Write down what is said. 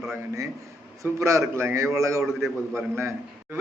பண்ணுறாங்கன்னு. சூப்பராக இருக்குல்லங்க, எவ்வளோ அழகாக விழுந்துட்டே போகுது பாருங்களேன்.